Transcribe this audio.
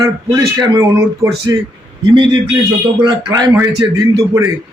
পুলিশকে আমি অনুরোধ করছি, ইমিডিয়েটলি যতগুলো ক্রাইম হয়েছে দিন দুপুরে।